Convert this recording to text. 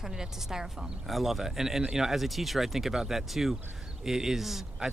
Alternative to styrofoam. I love that. And you know, as a teacher, I think about that too. It is, I